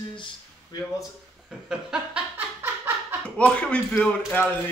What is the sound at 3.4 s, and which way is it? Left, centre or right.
Speech, centre.